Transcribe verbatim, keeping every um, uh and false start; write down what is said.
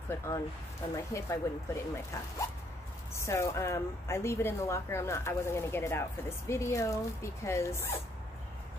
Put on, on my hip. I wouldn't put it in my pack. So um, I leave it in the locker. I'm not, I wasn't gonna get it out for this video because